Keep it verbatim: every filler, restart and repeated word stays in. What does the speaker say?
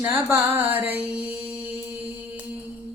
ಬಾರೈ.